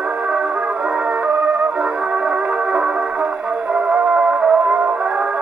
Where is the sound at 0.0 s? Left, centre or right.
Centre.